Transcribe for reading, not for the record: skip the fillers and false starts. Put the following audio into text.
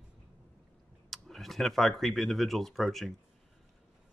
Identify creepy individuals approaching.